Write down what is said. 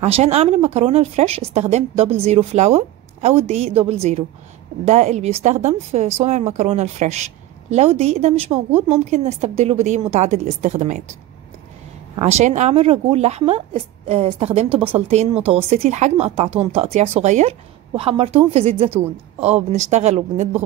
عشان اعمل المكرونه ال fresh استخدمت double zero flour أو الدقيق double zero، ده اللي بيستخدم في صنع المكرونه ال fresh. لو الدقيق ده مش موجود ممكن نستبدله بدقيق متعدد الاستخدامات. عشان اعمل راجو لحمه استخدمت بصلتين متوسطي الحجم، قطعتهم تقطيع صغير وحمرتهم في زيت زيتون. بنشتغل وبنطبخ.